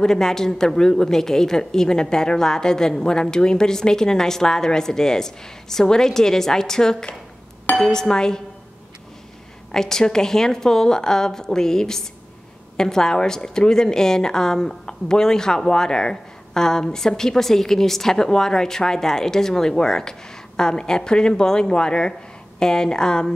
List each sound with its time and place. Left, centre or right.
0.0 s a woman's voice: centre
9.7 s a woman's voice: centre